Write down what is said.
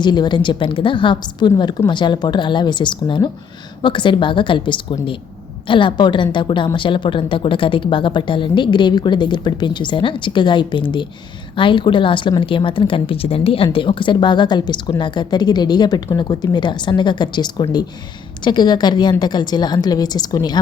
Liver అని చెప్పాను కదా, హాఫ్ స్పూన్ వరకు మసాలా పౌడర్ అలా వేసేసుకున్నాను. ఒకసారి బాగా కలిపేసుకోండి. అలా పౌడర్ అంతా కూడా, మసాలా పౌడర్ అంతా కూడా కర్రీకి బాగా పట్టాలండి. గ్రేవీ కూడా దగ్గర పడిపోయింది చూసారా, చిక్కగా అయిపోయింది. ఆయిల్ కూడా లాస్ట్లో మనకి ఏమాత్రం కనిపించదండి. అంతే, ఒకసారి బాగా కలిపేసుకున్నాక తరిగి రెడీగా పెట్టుకున్న కొత్తిమీర సన్నగా కట్ చేసుకోండి. చక్కగా కర్రీ అంతా కలిసేలా అందులో వేసేసుకుని.